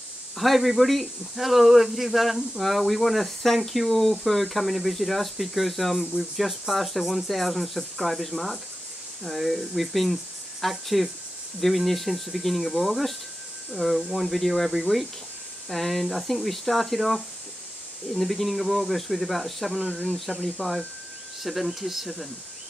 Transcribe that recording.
Hi everybody. Hello everyone. We want to thank you all for coming to visit us because we've just passed the 1,000 subscribers mark. We've been active doing this since the beginning of August, one video every week, and I think we started off in the beginning of August with about 775. 77.